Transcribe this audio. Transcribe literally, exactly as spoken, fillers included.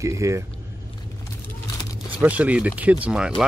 It here. Especially the kids might like.